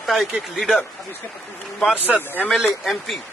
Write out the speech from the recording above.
एक एक लीडर, पार्षद, एमएलए, एमपी।